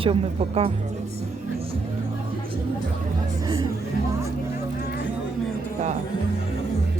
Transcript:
Що ми поки. Так.